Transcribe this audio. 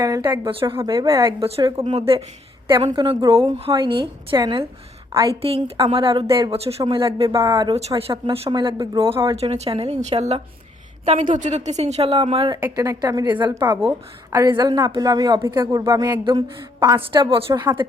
চ্যানেলটা এক বছর হবে বা এক বছরের মধ্যে তেমন কোনো গ্রো হয়নি channel. I think আমার আরও 1.5 বছর সময় লাগবে বা আরও 6-7 মাস সময় লাগবে গ্রো হওয়ার জন্য চ্যানেল, ইনশাল্লাহ। তো আমি ধৈর্য ধরতেছি, ইনশাল্লাহ আমার একটা না একটা আমি রেজাল্ট পাবো। আর রেজাল্ট না পেলেও আমি অপেক্ষা করবো। আমি একদম 5টা বছর হাতে।